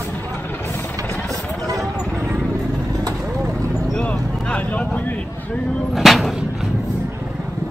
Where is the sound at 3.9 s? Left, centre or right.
Centre.